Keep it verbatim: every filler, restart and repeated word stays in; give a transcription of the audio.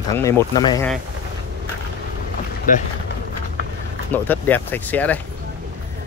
Tháng mười một năm hai hai. Đây, nội thất đẹp sạch sẽ đây.